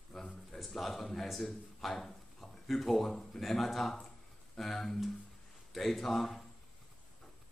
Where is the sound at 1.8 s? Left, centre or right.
Centre.